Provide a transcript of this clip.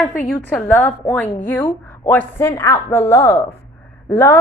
For you to love on you or send out the love. Love.